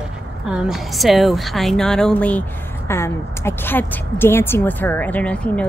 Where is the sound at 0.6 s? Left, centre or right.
Centre.